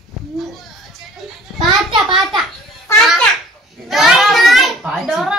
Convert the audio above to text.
പാറ്റ പാറ്റ പാറ്റ. ഡോറ.